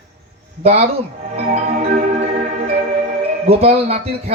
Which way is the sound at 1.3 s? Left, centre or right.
Right.